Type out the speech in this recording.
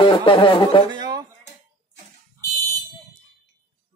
ऊपर है अभी तक।